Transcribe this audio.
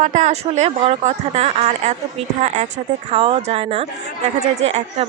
আসলে বড় কথা না, আর এত পিঠা একসাথে খাওয়াও যায় না। দেখা যায় যে একটা।